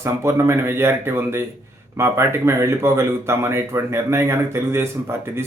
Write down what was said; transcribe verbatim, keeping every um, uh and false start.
సంపూర్ణమైన మెజారిటీ ఉంది, మా పార్టీకి మేము వెళ్ళిపోగలుగుతాం అనేటువంటి నిర్ణయం కనుక తెలుగుదేశం పార్టీ.